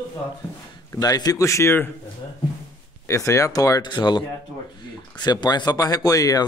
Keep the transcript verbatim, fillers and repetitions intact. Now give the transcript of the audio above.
Daí fica o cheiro. Uhum. Esse aí é a torta que você falou. É a torta de... Você põe só pra recolher.